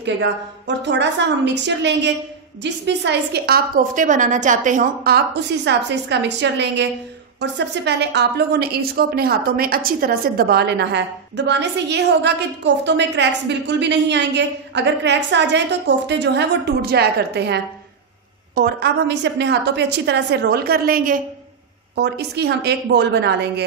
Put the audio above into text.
और थोड़ा सा हम मिक्सचर लेंगे। जिस भी साइज़ के आप कोफ्ते बनाना चाहते हो आप उस हिसाब से इसका मिक्सचर लेंगे। और सबसे पहले आप लोगों ने इसको अपने हाथों में अच्छी तरह से दबा लेना है। दबाने से ये होगा कि कोफ्तों में क्रैक्स बिल्कुल भी नहीं आएंगे। अगर क्रैक्स आ जाएं तो कोफ्ते जो हैं वो टूट जाया करते हैं। और अब हम इसे अपने हाथों पे अच्छी तरह से रोल कर लेंगे और इसकी हम एक बॉल बना लेंगे।